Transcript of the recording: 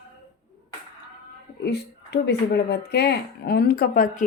ಇಷ್ಟು ಬಿಸಿಬೇಳೆಬಾತ್ಗೆ 1 ಕಪ್ ಅಕ್ಕಿ.